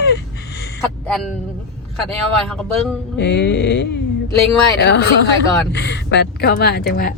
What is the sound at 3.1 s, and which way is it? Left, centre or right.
A woman's voice, left.